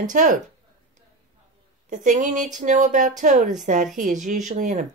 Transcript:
And Toad. The thing you need to know about Toad is that he is usually in a